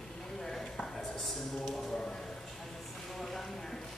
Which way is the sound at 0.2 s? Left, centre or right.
Centre.